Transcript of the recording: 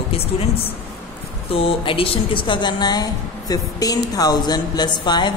Okay students, तो addition किसका करना है? 15,000 प्लस 5।